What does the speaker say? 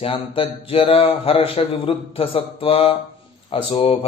శాంతజ్వర హర్ష వివృద్ధ సత్వ. అశోభ.